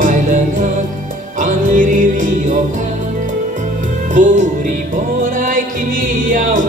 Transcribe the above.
बायलनाक आनी रिलियोकाक बोरी भलायकी.